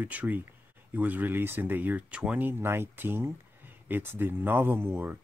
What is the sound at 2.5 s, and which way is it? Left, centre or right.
Speech, right.